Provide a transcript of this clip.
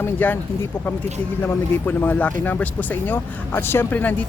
Dyan. Hindi po kami titigil na mamigay po ng mga lucky numbers po sa inyo. At syempre nandito